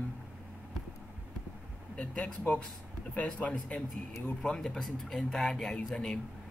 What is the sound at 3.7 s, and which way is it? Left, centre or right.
Speech, left.